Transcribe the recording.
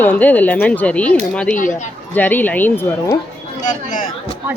வந்து இது லெமன் ஜரி, இந்த மாதிரி ஜரி லைன்ஸ் வரும்.